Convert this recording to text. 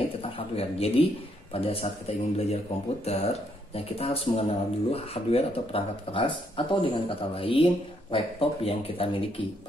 Tentang hardware. Jadi pada saat kita ingin belajar komputer, nah kita harus mengenal dulu hardware atau perangkat keras, atau dengan kata lain laptop yang kita miliki.